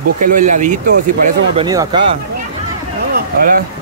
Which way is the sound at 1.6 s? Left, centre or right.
Centre.